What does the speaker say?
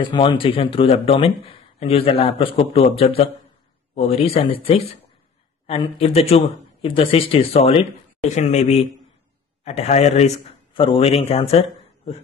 A small incision through the abdomen and use the laparoscope to observe the ovaries and its cysts. And if the cyst is solid, patient may be at a higher risk for ovarian cancer.